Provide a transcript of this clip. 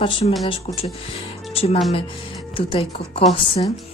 Patrzymy, Leszku, czy mamy tutaj kokosy.